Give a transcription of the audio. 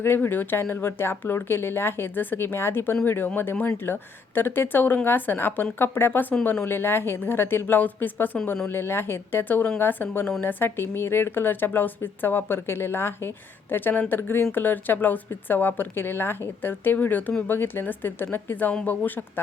सगळे व्हिडिओ चॅनलवरती अपलोड केलेले आहेत. जसं की मी आधी पण व्हिडिओमध्ये म्हटलं, तर ते चौरंगासन आपण कपड्यापासून बनवलेले आहेत, घरातील ब्लाऊज पीसपासून बनवलेले आहेत. त्या चौरंगासन बनवण्यासाठी मी रेड कलरच्या ब्लाऊज पीसचा वापर केलेला आहे, त्याच्यानंतर ग्रीन कलरच्या ब्लाऊज पीसचा वापर केलेला आहे. तर ते व्हिडिओ तुम्ही बघितले नसतील तर नक्की जाऊन बघू शकता.